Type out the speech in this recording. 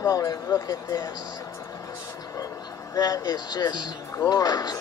Come on and look at this. That is just gorgeous.